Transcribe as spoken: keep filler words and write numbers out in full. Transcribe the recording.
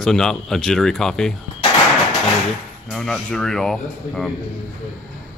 So not a jittery coffee energy? No, not jittery at all. Um,